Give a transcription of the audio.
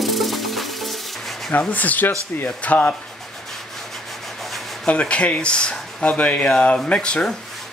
Now this is just the top of the case of a mixer.